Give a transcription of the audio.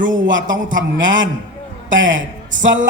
รู้ว่าต้องทำงาน แต่ส